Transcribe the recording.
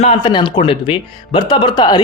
ಅಂತಾನೆ ಅಂದ್ಕೊಂಡಿದ್ವಿ. ಬರ್ತಾ ಬರ್ತಾ.